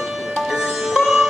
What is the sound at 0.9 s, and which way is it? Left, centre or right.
Sitar, centre.